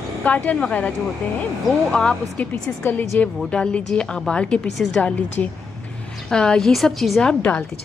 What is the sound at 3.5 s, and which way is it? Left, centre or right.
A woman's voice, centre.